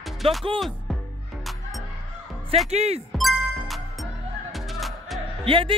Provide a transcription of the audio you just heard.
9 8 7.